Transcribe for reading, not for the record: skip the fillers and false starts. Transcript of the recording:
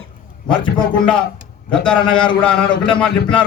మర్చిపోకుండా గద్దరన్న గారు కూడా ఆనాడు ఒకటే మాట చెప్పినారు.